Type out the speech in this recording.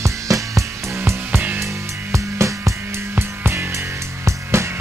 (no speech)